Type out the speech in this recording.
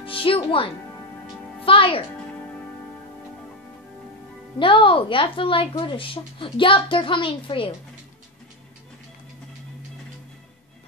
Shoot one. Fire. No, you have to like go to Yup, they're coming for you.